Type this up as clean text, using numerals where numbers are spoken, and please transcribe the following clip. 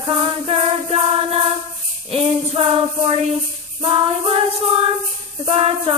Conquered Ghana in 1240. Mali was formed, but.